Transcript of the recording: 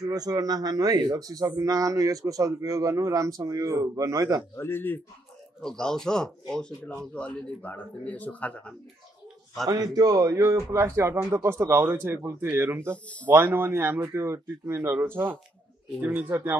चुरो सुरो नखानु है, रक्सी सक्सी नखानु, यसको सदुपयोग गर्नु, राम्रोसँग यो गर्नु है त। अलिअलि घाउ छ, औषधि लाउँछु, अलिअलि भाँडा पनि यसो खाजा खानु। अनि त्यो यो प्लास्टिक हटाउनु त कस्तो घाउ रहेछ एकपल्ट त्यो हेरौँ त, भएन भने हाम्रो त्यो ट्रिटमेन्टहरू छ, क्लिनिक छ त्यहाँ।